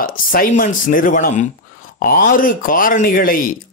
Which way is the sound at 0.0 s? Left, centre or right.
Left.